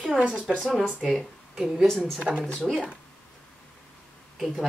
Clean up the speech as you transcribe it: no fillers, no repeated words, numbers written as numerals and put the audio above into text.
Una de esas personas que vivió sensatamente su vida, que hizo